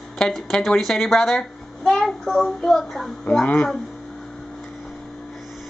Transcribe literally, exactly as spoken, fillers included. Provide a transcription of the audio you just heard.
Kent, Kent, what do you say to your brother? Thank you. You're welcome. Mm. Welcome.